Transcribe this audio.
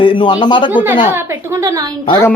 నువ్వు అన్న మాట కొట్టినా. పెట్టుకుంటా నా ఇంట్లో. ఆగమ్మా.